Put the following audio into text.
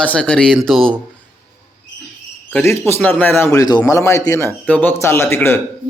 असं करीन तो कधीच पुसणार नाही रांगोळी तो, मला माहिती आहे ना. तो बघ चालला तिकडं.